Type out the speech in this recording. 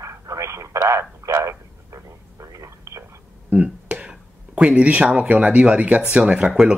L'ho messa in pratica e così è successo. Quindi diciamo che è una divaricazione fra quello